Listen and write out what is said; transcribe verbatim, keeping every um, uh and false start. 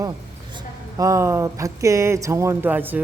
어, 밖에 정원도 아주.